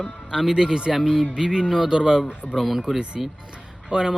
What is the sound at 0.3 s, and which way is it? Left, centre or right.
Speech, centre.